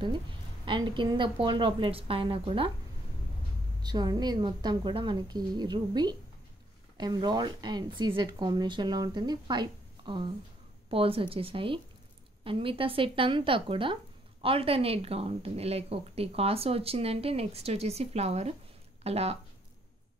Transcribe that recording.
ఉంటుంది. అండ్ కింద pole droplets పైన కూడా చూడండి, ఇది మొత్తం కూడా మనకి ruby, emerald and CZ కాంబినేషన్లో ఉంటుంది. 5 పోల్స్ వచ్చేసాయి. అండ్ మిగతా సెట్ అంతా కూడా ఆల్టర్నేట్గా ఉంటుంది. లైక్ ఒకటి కాసు వచ్చిందంటే నెక్స్ట్ వచ్చేసి ఫ్లవర్, అలా.